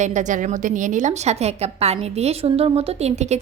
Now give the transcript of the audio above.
Blender জারের মধ্যে নিয়ে নিলাম, সাথে এক কাপ পানি দিয়ে সুন্দর মতো 3 থেকে